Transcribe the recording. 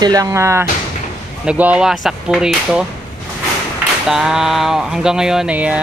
Silang nagwawasak po rito. At hanggang ngayon ay